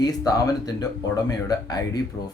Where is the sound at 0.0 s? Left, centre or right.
Centre.